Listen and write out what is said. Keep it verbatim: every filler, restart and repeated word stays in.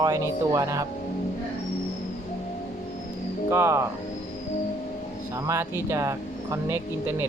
ในตัวนะครับ ก็ สามารถที่จะ Connect อินเทอร์เน็ต.